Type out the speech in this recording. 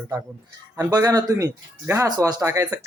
टाकून. आणि बघा ना तुम्ही, घास वास टाकायचं.